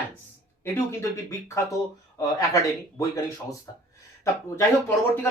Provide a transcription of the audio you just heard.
এটিও কিন্তু একটি বিখ্যাত একাডেমি, বৈজ্ঞানিক সংস্থা। তা যাই হোক, পরবর্তীকালে।